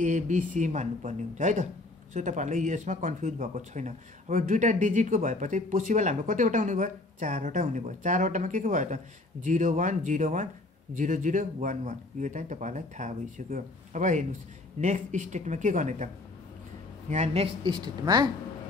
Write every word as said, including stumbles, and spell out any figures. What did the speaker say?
ABC मान्नुपर्ने हुन्छ है त। सो तपाईँहरूलाई यसमा कन्फ्युज भएको छैन। अब दुईवटा डिजिटको भएपछि पोसिबल हाम्रो कतिवटा हुने भयो? चारवटा हुने भयो। चारवटामा के के भयो त? Zero one zero one zero zero one one. यो चाहिँ तपाईँहरूलाई थाहा भइसक्यो। अब हेर्नुहोस्, नेक्स्ट स्टेपमा के गर्ने त? यहाँ नेक्स्ट स्टेपमा।